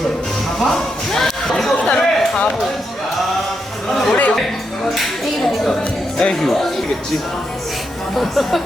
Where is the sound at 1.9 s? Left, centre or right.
Centre.